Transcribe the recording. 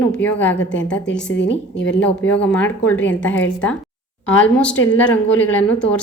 ಉಪಯೋಗ ಆಗುತ್ತೆ ಅಂತ ತಿಳಿಸಿದ್ದೀನಿ. ನೀವೆಲ್ಲ ಉಪಯೋಗ ಮಾಡಿಕೊಳ್ಳ್ರಿ ಅಂತ ಹೇಳ್ತಾ ಆಲ್ಮೋಸ್ಟ್ ಎಲ್ಲ ರಂಗೋಲಿಗಳನ್ನು.